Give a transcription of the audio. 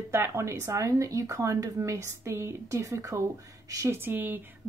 That on its own, that you kind of miss the difficult, shitty,